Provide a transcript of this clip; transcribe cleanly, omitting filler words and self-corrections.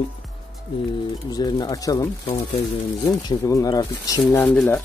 Üzerini açalım domateslerimizin. Çünkü bunlar artık çimlendiler.